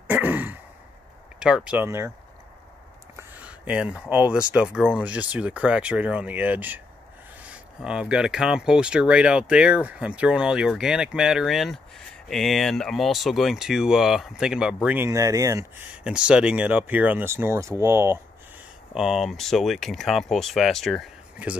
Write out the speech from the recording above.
Tarps on there. And all of this stuff growing was just through the cracks right around the edge. I've got a composter right out there. I'm throwing all the organic matter in, and I'm also going to, I'm thinking about bringing that in and setting it up here on this north wall so it can compost faster, because